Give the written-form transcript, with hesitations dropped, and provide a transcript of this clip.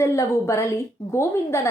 ಎಲ್ಲವೂ ಬರಲಿ ಗೋವಿಂದನ.